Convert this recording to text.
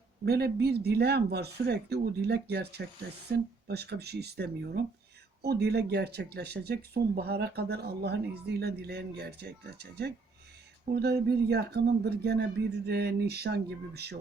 Böyle bir dileğim var. Sürekli o dilek gerçekleşsin. Başka bir şey istemiyorum. O dilek gerçekleşecek. Sonbahara kadar Allah'ın izniyle dileğin gerçekleşecek. Burada bir yakınındır. Gene bir nişan gibi bir şey.